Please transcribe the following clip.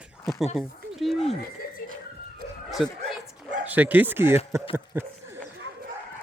Привіт. Ще кицьки є?